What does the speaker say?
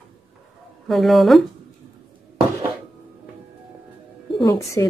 നല്ലോണം മിക്സ് ചെയ്ത്.